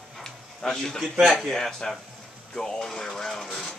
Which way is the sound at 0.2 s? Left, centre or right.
Centre.